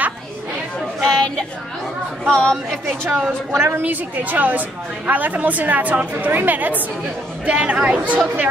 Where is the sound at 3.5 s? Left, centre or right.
Right.